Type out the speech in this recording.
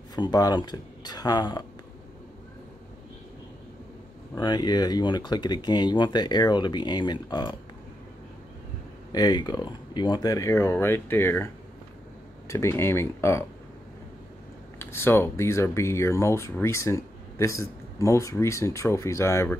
From bottom to top. Right, yeah, you want to click it again. You want that arrow to be aiming up. There you go. You want that arrow right there to be aiming up. So these are be your most recent, this is most recent trophies I ever